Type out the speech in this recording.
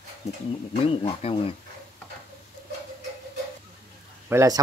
Một miếng bột ngọt nha mọi người. Vậy là xong.